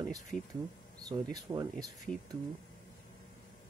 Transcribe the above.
Is V2, so this one is V2.